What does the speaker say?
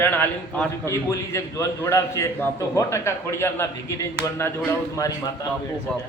હાલીને કહું છું કે એ બોલી છે કે જોન જોડાવશે તો 100% ખોડિયારના ભેગી રહીને જોન ના જોડાવો તો મારી માતા. બાપુ બાપુ.